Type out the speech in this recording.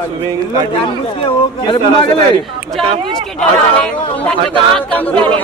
Swimming जानबूझ के डरा रहे ताकि वहाँ कम करे।